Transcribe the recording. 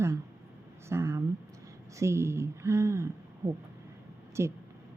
ค่ะ 3 4 5 6 7